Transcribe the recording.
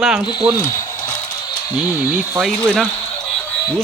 ล่างทุกคน นี่มีไฟด้วยนะ